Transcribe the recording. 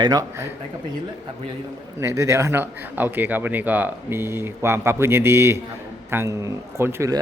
เนาะ ไปก็ไปเห็นแล้วอาจจะเห็นแล้ว เนี่ยเดี๋ยวเนาะโอเคครับวันนี้ก็มีความปลาบปลื้มยินดี ครับผม ทางคนช่วยเหลือ